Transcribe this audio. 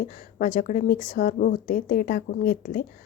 माझ्याकडे mix herb होते ते टाकून घेतले.